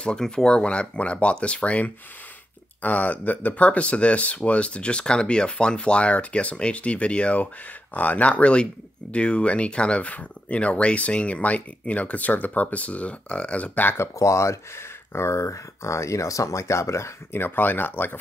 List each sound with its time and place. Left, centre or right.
0.0 s speech: centre
13.9 s speech: left
17.3 s speech: left